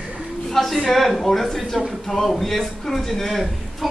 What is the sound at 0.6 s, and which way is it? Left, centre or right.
A man's voice, centre.